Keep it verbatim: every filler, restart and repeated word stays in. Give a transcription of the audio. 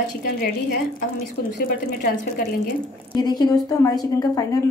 Chicken ready है। अब हम इसको दूसरे बर्तन में ट्रांसफ़र कर लेंगे। ये देखिए दोस्तों, हमारे चिकन का फाइनल।